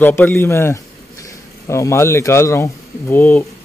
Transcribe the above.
Properly मैं माल निकाल रहा हूँ। वो।